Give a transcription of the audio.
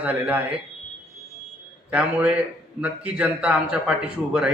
झालेला आहे. त्यामुळे नक्की जनता आमच्या पाठीशी उभं राहील.